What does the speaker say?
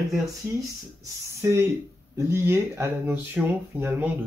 L'exercice, c'est lié à la notion finalement de